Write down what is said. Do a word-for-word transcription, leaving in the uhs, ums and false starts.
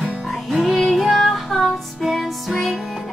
I hear your heart's been swinging.